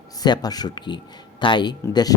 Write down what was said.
চেপা শুটকি। তাই দেশে।